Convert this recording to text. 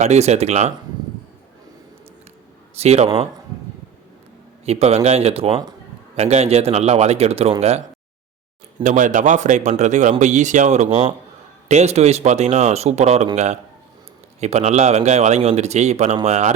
கடுகு சேர்த்துக்கலாம், சீரகம். இப்போ வெங்காயம் சேர்த்துருவோம். வெங்காயம் சேர்த்து நல்லா வதக்கி எடுத்துருவோங்க. இந்த மாதிரி தவா ஃப்ரை பண்ணுறது ரொம்ப ஈஸியாகவும் இருக்கும். டேஸ்ட் வைஸ் பார்த்தீங்கன்னா சூப்பராக இருக்குங்க. இப்போ நல்லா வெங்காயம் வதங்கி வந்துருச்சு. இப்போ நம்ம